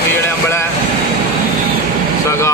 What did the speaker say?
നമ്മളെ.